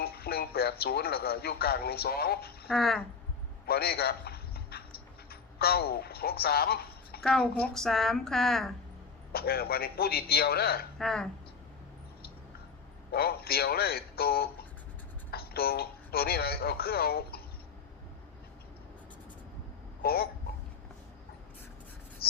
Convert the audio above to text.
180 แล้วก็อยู่กลาง 12 ค่ะ บัดนี้ก็ 963 963 ค่ะ เออ บัดนี้ปู่สิเตียวเด้อ ค่ะ เอาเตียวเลย ตัวนี้นะ เอาคือเอา 6